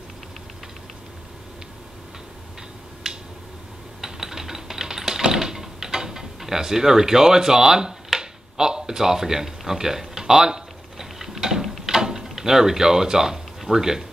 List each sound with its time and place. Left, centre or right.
3.0 s finger snapping: centre
4.0 s a sound: centre
8.2 s finger snapping: right
11.8 s drawer open or close: centre